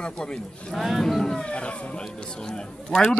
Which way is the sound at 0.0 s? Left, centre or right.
Left.